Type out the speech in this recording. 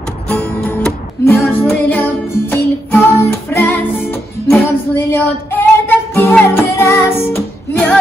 Мерзлый лед, телефон фраз. Мерзлый лед, это в первый раз.